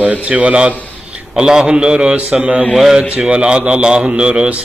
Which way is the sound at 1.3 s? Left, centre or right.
Centre.